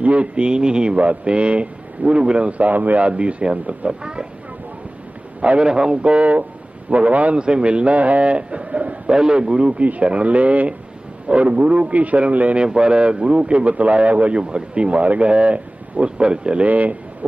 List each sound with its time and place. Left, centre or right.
0.0 s speech: right
0.9 s a man's voice: right
3.1 s a man's voice: right
5.4 s speech: right
6.9 s a man's voice: right
7.3 s a man's voice: right
9.1 s a man's voice: centre; by 12.5 s right
12.5 s a man's voice: right
16.6 s speech: right